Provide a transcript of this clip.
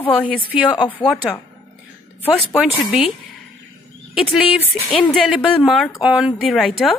His fear of water. First point should be, it leaves indelible mark on the writer.